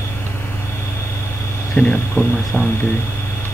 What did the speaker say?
Serial code မႃးသၢင်ႈတူၺ်း။